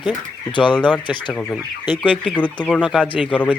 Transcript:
জল দেওয়ার চেষ্টা করবেন। এই কয়েকটি গুরুত্বপূর্ণ কাজ এই গরমের।